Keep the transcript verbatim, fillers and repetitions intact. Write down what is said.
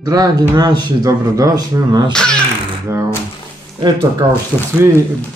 Dragi naši, dobrodošli u naš video. Eto, kao što svi